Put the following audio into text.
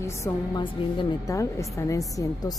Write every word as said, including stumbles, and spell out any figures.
Y son más bien de metal, están en ciento